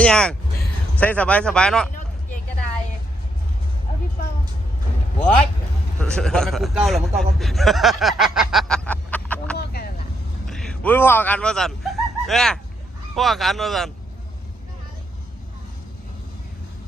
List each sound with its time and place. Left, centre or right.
0.0 s speech: centre
6.0 s a man's voice: centre
9.6 s vehicle: left
10.4 s a man's voice: centre